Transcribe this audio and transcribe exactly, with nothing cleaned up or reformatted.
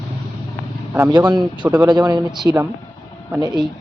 আর আমি যখন ছোটোবেলায় যখন এখানে ছিলাম, মানে এই।